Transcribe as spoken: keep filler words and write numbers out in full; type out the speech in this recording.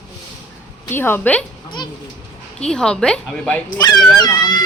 কি হবে, কি হবে? আমি বাইক নিয়ে চলে যাই।